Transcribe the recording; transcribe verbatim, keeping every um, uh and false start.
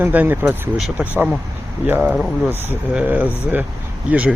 День не працюєш. Так само я роблю з, е, з їжею.